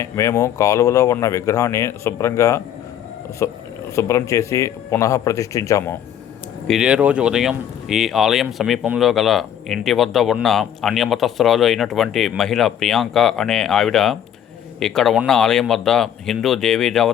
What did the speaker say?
మేము కాలువలో ఉన్న విగ్రహాన్ని శుభ్రం చేసి పునః ప్రతిష్ఠించాము. ఇదే రోజు ఉదయం ఈ ఆలయం సమీపంలో గల ఇంటి వద్ద ఉన్న అన్యమతస్థురాలు అయినటువంటి మహిళ ప్రియాంక అనే ఆవిడ ఇక్కడ ఉన్న ఆలయం వద్ద హిందూ దేవీ.